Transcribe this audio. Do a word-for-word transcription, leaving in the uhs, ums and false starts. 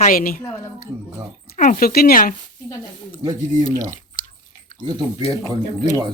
ข่นี่ ครับ อ้าวสุกินยัง แล้วจีดีมเนี่ย นี่ก็ต้มเป็ดคนนี่ว่า